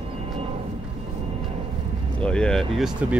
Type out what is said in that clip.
So yeah, it used to be